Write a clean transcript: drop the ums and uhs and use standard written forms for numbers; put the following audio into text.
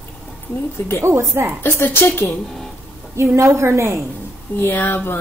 Need to get. Oh, what's that? It's the chicken. You know her name. Yeah, but.